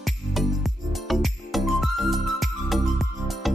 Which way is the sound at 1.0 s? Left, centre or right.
Centre.